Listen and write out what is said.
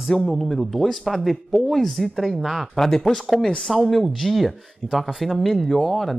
O meu número 2 para depois ir treinar, para depois começar o meu dia. Então a cafeína melhora.